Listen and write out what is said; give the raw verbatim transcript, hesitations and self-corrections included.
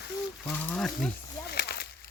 ฟาดนี่